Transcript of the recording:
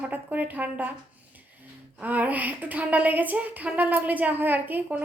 হঠাৎ করে ঠান্ডা, আর একটু ঠান্ডা লেগেছে। ঠান্ডা লাগলে যা হয় আর কি, কোনো।